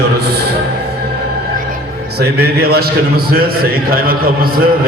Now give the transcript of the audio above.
Sayın Belediye Başkanımızı, Sayın Kaymakamımızı.